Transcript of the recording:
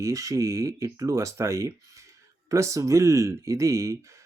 She, ఇట్లు వస్తాయి. Plus will, ఇది.